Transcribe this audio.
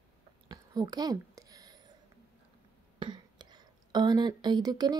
Okay, ನಾನು ಇದಕ್ಕೇ.